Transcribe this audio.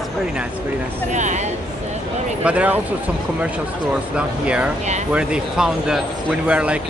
Very nice, very nice. Yeah, it's very good. But there are also some commercial stores down here where they found when we were like